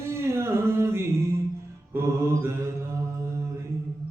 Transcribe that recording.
ಆಗಿ ಹೋಗಲಾರೆ.